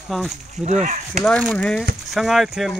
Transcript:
Video. Hilai mun hi Sangaithel.